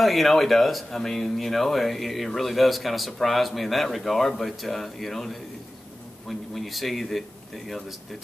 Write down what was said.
You know, it does. I mean, you know, it really does kind of surprise me in that regard. But, you know, when you see that you know, the